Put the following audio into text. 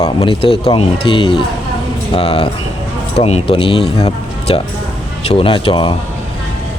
มอนิเตอร์กล้องที่ กล้องตัวนี้นะครับจะ โชว์หน้าจอ